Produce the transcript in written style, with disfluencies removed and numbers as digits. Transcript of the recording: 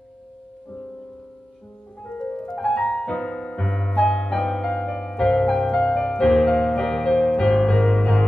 (no speech)